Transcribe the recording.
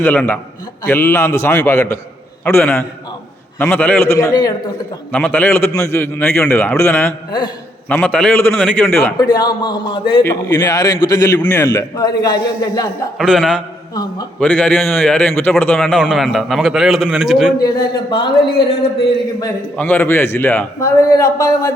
சொல்லண்டாம், எல்லாம் அந்த சாமி பார்க்கட்டு. அப்படிதானே? நம்ம தலையெழுத்துன்னு இலையை எடுத்து வந்துட்டான். நம்ம தலையெழுத்துட்டுன்னு நினைக்க வேண்டியதான். அப்படிதானே? நம்ம தலையெழுத்துன்னு நினைக்க வேண்டியதான். அப்படி ஆமா ஆமா, அதே தான். இனி யாரையும் குற்றம் சொல்லி புண்ணியம் இல்லை. ஒரு காரியம் செல்லாம். அப்படிதானே? ஆமா. ஒரு காரியம் யாரையும் குற்றப்படுத்த வேண்டாம், ஒன்றும் வேண்டாம். நமக்கு தலையெழுத்துன்னு நினைச்சிட்டு பாவலிகரோட பேருக்கு பாரு. அங்கே வர போயாச்சு இல்லையா? மாவேலிக்கரை அப்பா.